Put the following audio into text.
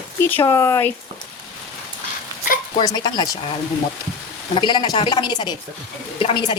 Pichay. Of course, may tanglad siya, humot. Mga pila lang na siya, pila ka minutes na de? Pila ka minutes na de?